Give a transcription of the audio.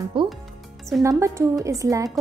So number 2 is lack